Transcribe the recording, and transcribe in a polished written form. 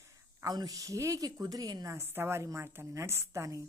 ಅವನು ಹೇಗೆ ಕುದುರೆಯನ್ನು ಸವಾರಿ ಮಾಡ್ತಾನೆ, ನಡೆಸ್ತಾನೆ.